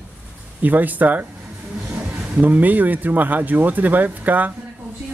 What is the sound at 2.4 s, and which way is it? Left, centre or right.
Speech, right.